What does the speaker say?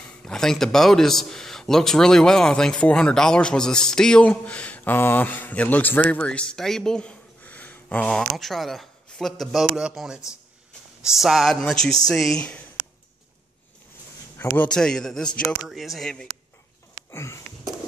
I think the boat looks really well. I think $400 was a steal. It looks very, very stable. I'll try to flip the boat up on its side and let you see. I will tell you that this joker is heavy.